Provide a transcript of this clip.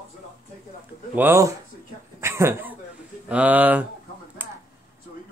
Well,